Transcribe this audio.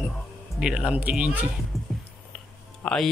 Dia dalam 3 inci. Air.